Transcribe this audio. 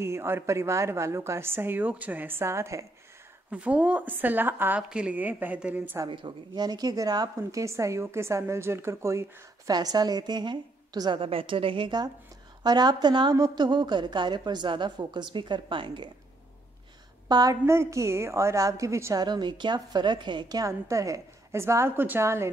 और परिवार वालों का सहयोग जो है, साथ है, वो सलाह आपके लिए बेहतरीन साबित होगी। यानी कि अगर आप उनके सहयोग के साथ मिलजुल कर कोई फैसला लेते हैं तो ज़्यादा बेहतर रहेगा और आप तनाव मुक्त होकर कार्य पर ज़्यादा फोकस भी कर पाएंगे। पार्टनर के और आपके विचारों में क्या फ़र्क है, क्या अंतर है, इस बात को जान लेना।